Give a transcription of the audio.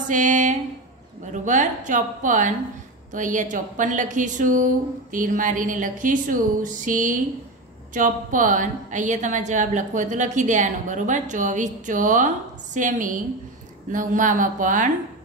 છે, બરોબર? 54. તો અહીંયા 54 લખીશું, તીર મારીને લખીશું સી 54. અહીંયા તમારે જવાબ લખવો હોય તો લખી દેવાનો, બરોબર? 24 4 સેમી. નવમામાં પણ.